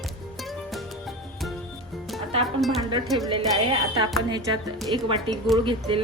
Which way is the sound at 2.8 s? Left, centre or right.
Centre.